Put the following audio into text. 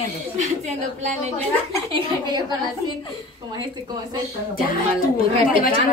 Haciendo planes ya. En aquello con la cinta. Como es esto y como es esto. Ya estuvo.